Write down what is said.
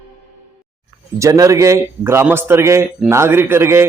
ಜನರಿಗೆ, ಗ್ರಾಮಸ್ಥರಿಗೆ, ನಾಗರಿಕರಿಗೆ.